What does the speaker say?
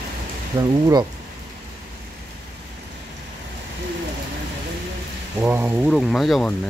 그 다음에 우럭. 와, 우럭 많이 잡았네.